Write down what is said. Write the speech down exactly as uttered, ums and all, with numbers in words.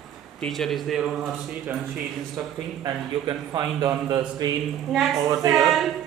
Teacher is there on her seat and she is instructing, and you can find on the screen Next over there. Cell.